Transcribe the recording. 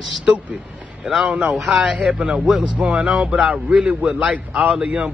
Stupid. And I don't know how it happened or what was going on, but I really would like all the young